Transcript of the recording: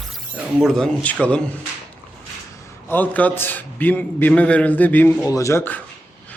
Yani buradan çıkalım. Alt kat BİM'e verildi. BİM olacak.